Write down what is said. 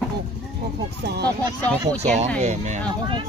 662 662 662 เออแม่น 6